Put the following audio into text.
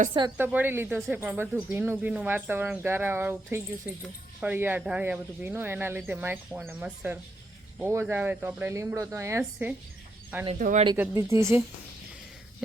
વરસાદ તો પડી લીધો છે, પણ બધું ભીનું ભીનું વાતાવરણ ગારાવાળું થઈ ગયું છે. ફળિયા ઢાળિયા બધું ભીનું, એના લીધે માખું અને મચ્છર બહુ જ આવે. તો આપણે લીમડો તો અહીંયા જ છે અને ધવાડી કરી દીધી છે.